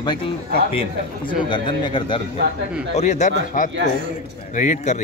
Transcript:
Cervical का pen है, किसी को गर्दन में अगर दर्द है और ये दर्द हाथ को रेडिएट कर रही।